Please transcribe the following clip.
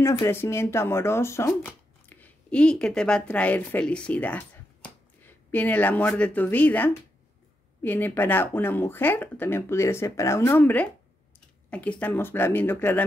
Un ofrecimiento amoroso y que te va a traer felicidad. Viene el amor de tu vida, viene para una mujer, o también pudiera ser para un hombre. Aquí estamos viendo claramente.